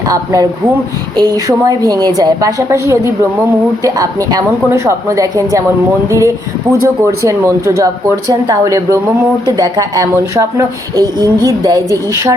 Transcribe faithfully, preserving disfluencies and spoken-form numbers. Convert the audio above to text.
আপনার ঘুম এই সময় ভেঙে যায়। পাশাপাশি যদি ব্রহ্ম মুহূর্তে আপনি এমন কোনো স্বপ্ন দেখেন, যেমন মন্দিরে পুজো করছেন, মন্ত্র জপ করছেন, তাহলে ব্রহ্ম মুহূর্তে দেখা এমন স্বপ্ন এই ইঙ্গিত দেয় যে ঈশ্বর।